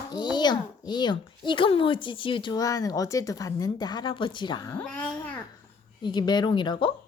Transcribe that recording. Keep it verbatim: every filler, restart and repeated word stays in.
이응, 이응. 이건 뭐지? 지우 좋아하는 어제도 봤는데 할아버지랑. 이게 메롱이라고?